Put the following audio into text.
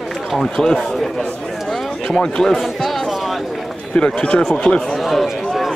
Come on, Cliff. Come on, Cliff. Peter, catch for Cliff.